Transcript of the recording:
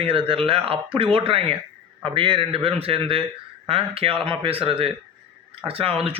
அப்படிங்கிறது தெரில. அப்படி ஓட்டுறாங்க. அப்படியே ரெண்டு பேரும் சேர்ந்து கேவலமாக பேசுகிறது. அர்ச்சனா வந்து.